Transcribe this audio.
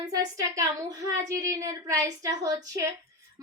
50 টাকা। মুহাজিরিনের প্রাইসটা হচ্ছে।